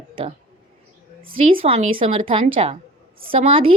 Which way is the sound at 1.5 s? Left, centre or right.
Right.